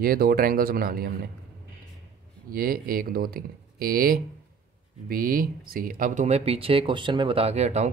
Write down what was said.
ये दो ट्रायंगल्स बना लिए हमने, ये 1 2 3, A B C। अब तुम्हें पीछे क्वेश्चन में बता के हटाऊँ।